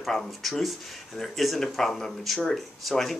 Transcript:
Problem of truth, and there isn't a problem of maturity. So I think